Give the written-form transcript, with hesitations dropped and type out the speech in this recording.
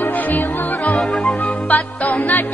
Учил урок, потом на